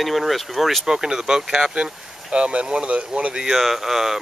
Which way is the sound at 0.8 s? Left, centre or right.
Right.